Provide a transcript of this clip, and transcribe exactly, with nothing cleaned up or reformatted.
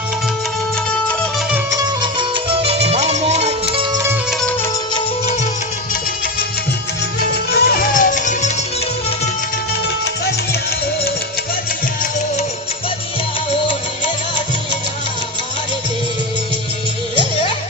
હા મોજ. કદી આવો, કદી આવો, કદી આવો ને રાજીના મારે.